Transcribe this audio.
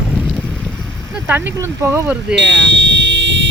என்ன தண்ணிக்குள்ள இருந்து புகை வருது?